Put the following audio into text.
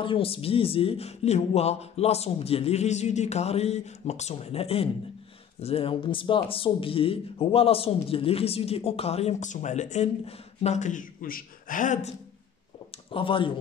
Variance biaisée اللي هو la somme ديال les résidus carrés مقسوم على n. وبالنسبة sans biais هو la somme ديال les résidus au carré مقسوم على n ناقص جوج. هاد la variance.